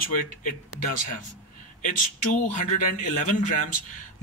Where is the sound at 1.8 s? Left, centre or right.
Left.